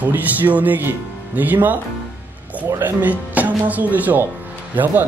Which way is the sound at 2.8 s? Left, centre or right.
Right.